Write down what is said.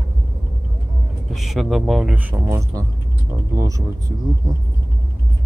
Еще добавлю, что можно обложивать сидуху.